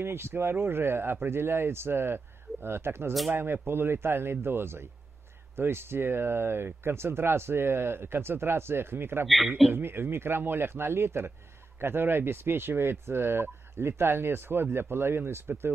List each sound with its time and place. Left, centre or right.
0.0 s speech: right